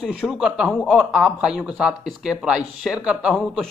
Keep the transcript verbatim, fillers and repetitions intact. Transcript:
शुरू करता हूं और आप भाइयों के साथ इसके प्राइस शेयर करता हूं। तो।